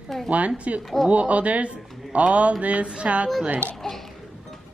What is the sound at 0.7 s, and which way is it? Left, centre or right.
Speech, right.